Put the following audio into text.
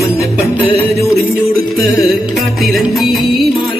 മഞ്ഞപ്പട്ട് ഞൊറിഞ്ഞുടുത്ത് കാട്ടിലഞ്ഞി മാല.